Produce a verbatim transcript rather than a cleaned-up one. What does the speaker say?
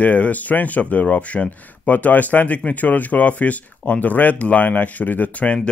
The strength of the eruption. But the Icelandic Meteorological Office on the red line, actually the trend.